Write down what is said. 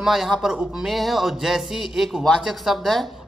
यहाँ पर उपमेय है और जैसी एक वाचक शब्द है।